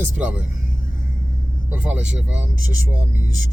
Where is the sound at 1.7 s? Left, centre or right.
Centre.